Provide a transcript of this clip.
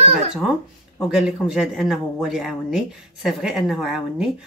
طبعتهم وقال لكم جاد انه هو اللي عاوني، c'est vrai انه عاوني.